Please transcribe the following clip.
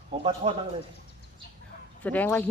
หอมปลาทอดมากเลย แสดงว่า